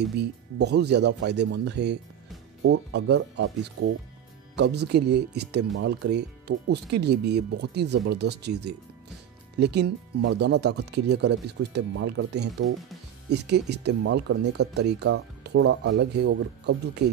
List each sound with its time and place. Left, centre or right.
0.2 s speech: right